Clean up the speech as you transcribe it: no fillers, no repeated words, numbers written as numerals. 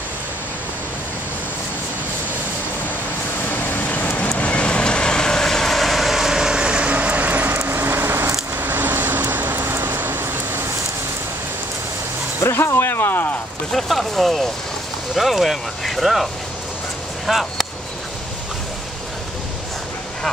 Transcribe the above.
Bravo, Ema! Bravo! Bravo, Ema! Bravo! Bravo!